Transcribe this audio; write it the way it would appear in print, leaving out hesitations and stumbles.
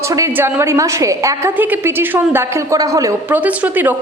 বছরের জানুয়ারি মাসে একাধিক পিটিশন দাখিল করা হলেও প্রতিশ্রুতি।